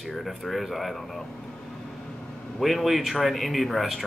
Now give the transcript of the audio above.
here, and if there is, I don't know. When will you try an Indian restaurant?